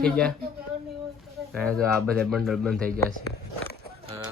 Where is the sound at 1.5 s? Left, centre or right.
Centre.